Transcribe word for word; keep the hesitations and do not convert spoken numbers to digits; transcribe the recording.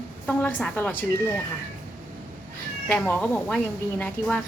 ต้องรักษาตลอดชีวิตเลยอะค่ะ แต่หมอก็บอกว่ายังดีนะที่ว่า